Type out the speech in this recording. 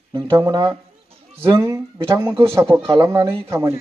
नोंथांमोना जों बिथांमोनखौ सापर्ट खालामनानै खामानि।